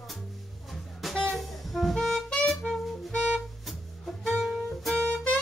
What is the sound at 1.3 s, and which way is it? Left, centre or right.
Saxophone, centre.